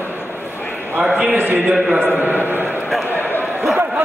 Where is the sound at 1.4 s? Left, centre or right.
Right.